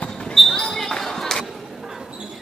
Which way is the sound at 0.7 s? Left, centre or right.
Centre.